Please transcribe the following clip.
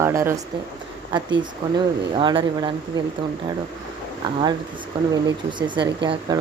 Order వస్తే అది తీసుకొని ఆర్డర్ ఇవ్వడానికి వెళ్తూ ఉంటాడు. ఆర్డర్ తీసుకొని వెళ్ళి చూసేసరికి అక్కడ.